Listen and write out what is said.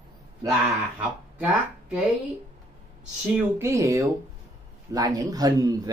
Là học các cái siêu ký hiệu, là những hình.